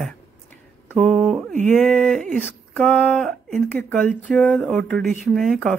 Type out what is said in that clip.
तो ये इसका इनके कल्चर और ट्रेडिशन में काफ़ी।